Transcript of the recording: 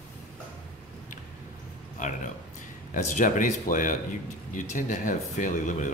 I don't know. As a Japanese player, you tend to have fairly limited